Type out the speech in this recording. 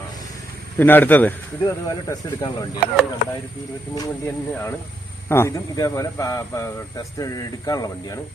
പിന്നെ അടുത്തത്? ഇത് അതുപോലെ ടെസ്റ്റ് എടുക്കാനുള്ള വണ്ടിയാണ്. ഇത് 2023 വണ്ടി തന്നെയാണ്. ഇതും ഇതേപോലെ ടെസ്റ്റ് എടുക്കാനുള്ള വണ്ടിയാണ്.